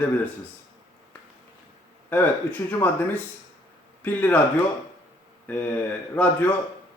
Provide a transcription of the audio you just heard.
Edebilirsiniz. Evet, üçüncü maddemiz pilli radyo. Radyo.